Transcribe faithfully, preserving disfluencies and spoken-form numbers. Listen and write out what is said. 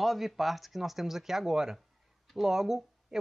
Nove partes que nós temos aqui agora. Logo, eu